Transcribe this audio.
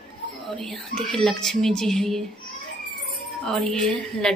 और यहाँ देखिए लक्ष्मी जी है ये, और ये।